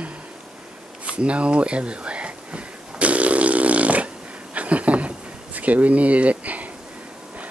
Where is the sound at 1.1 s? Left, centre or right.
Right.